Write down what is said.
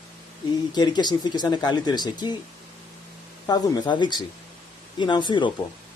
Οι καιρικές συνθήκες θα είναι καλύτερες εκεί. Θα δούμε, θα δείξει. Είναι αμφίροπο.